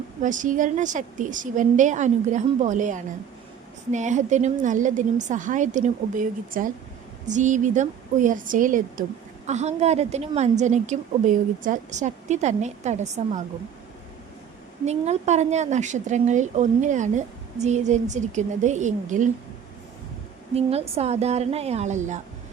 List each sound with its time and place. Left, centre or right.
0.2 s a woman's voice: right
14.8 s speech: right
20.6 s speech: right